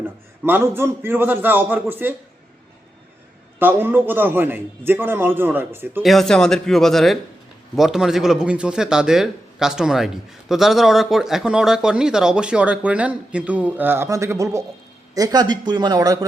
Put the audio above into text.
না। মানুষজন প্রিয় বাজার যা অফার করছে তা অন্য কোথাও হয় নাই, যে কোনো মানুষজন অর্ডার করছে। তো এ হচ্ছে আমাদের প্রিয় বাজারের বর্তমানে যেগুলো বুকিং চলছে তাদের কাস্টমার আইডি। তো যারা যারা এখন অর্ডার করেনি তারা অবশ্যই অর্ডার করে নেন, কিন্তু আপনাদেরকে বলবো একাধিক পরিমাণে অর্ডার করে।